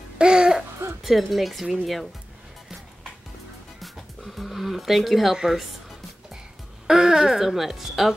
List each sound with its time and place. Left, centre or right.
0.2 s music: centre
1.0 s speech: centre
3.8 s a sound: centre
6.9 s speech: centre